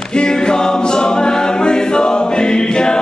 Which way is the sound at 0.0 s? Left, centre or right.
Left.